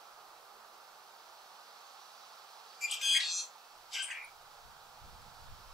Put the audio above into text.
(no speech)